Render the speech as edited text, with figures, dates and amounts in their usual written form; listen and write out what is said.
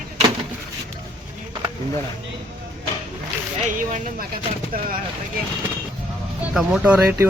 Tomato rate.